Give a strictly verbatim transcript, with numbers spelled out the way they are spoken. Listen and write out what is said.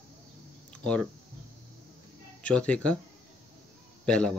और चौथे का पहला।